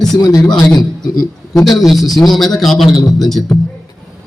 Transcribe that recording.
సింహం దగ్గర ఆగింది. కుందేలుకు తెలుసు సింహం మీద కాపాడగలుగుతుందని చెప్పి.